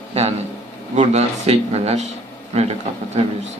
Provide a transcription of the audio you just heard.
Yani buradan sekmeler böyle kapatabilirsiniz.